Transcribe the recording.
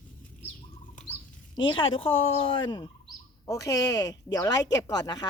นี่ค่ะทุกคน โอเค เดี๋ยวไล่เก็บก่อนนะคะ